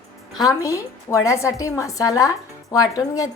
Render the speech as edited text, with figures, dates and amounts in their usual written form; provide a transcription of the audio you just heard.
हा मी वड्यासाठी मसाला वाटून घेत.